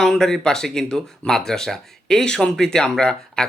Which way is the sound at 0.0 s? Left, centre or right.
Centre.